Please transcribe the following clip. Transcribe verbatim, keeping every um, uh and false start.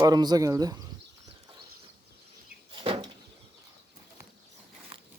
Arımıza geldi.